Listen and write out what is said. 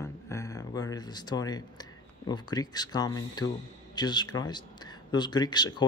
Where is the story of Greeks coming to Jesus Christ? Those Greeks, according